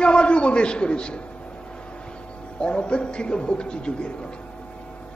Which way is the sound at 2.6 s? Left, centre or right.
Left.